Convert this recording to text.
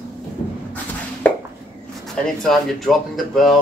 Anytime you're dropping the bell,